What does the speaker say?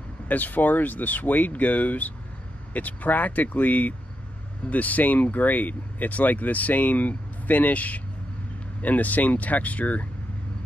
As far as the suede goes, it's practically the same grade. It's like the same finish and the same texture.